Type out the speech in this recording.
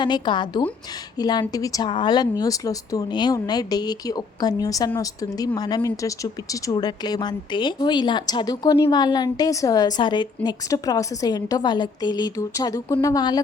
అనే కాదు, ఇలాంటివి చాలా న్యూస్లు వస్తూనే ఉన్నాయి. డేకి ఒక్క న్యూస్ అని వస్తుంది. మనం ఇంట్రెస్ట్ చూపించి చూడట్లేము అంతే. సో ఇలా చదువుకొని వాళ్ళంటే సరే, నెక్స్ట్ ప్రాసెస్ ఏంటో వాళ్ళకి తెలీదు. చదువుకున్న వాళ్ళ.